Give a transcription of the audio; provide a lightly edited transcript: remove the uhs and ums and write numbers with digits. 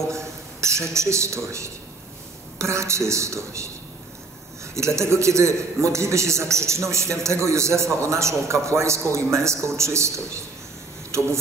Przeczystość, praczystość. I dlatego, kiedy modlimy się za przyczyną świętego Józefa o naszą kapłańską i męską czystość, to mówimy,